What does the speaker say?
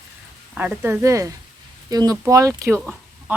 அடுத்தது இவங்க பால் கியூ.